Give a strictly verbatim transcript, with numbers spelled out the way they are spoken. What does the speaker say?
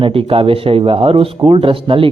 ನಟಿ ಕಾವ್ಯ ಶೈವ ಅವರು ಸ್ಕೂಲ್ ಡ್ರೆಸ್ನಲ್ಲಿ.